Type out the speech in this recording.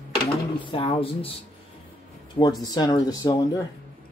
90 thousandths towards the center of the cylinder.